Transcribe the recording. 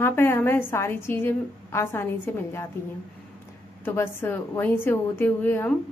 वहाँ पे हमें सारी चीज़ें आसानी से मिल जाती हैं। तो बस वहीं से होते हुए हम।